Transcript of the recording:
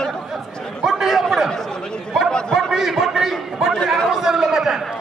Bonne nuit ëpp na. Bonne nuit, bonne nuit, bonne nuit à 11h le matin.